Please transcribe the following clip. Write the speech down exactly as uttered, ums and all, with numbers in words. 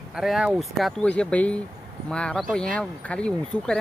અરે આ ઉસકાતું હશે ભાઈ, મારા તો અહીંયા ખાલી ઊંચું કરે.